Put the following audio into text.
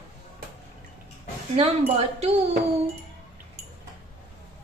Number 2.